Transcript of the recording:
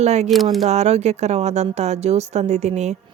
ಆಗಿ ಒಂದು ಆರೋಗ್ಯಕರವಾದಂಥ ಜ್ಯೂಸ್ ತಂದಿದ್ದೀನಿ.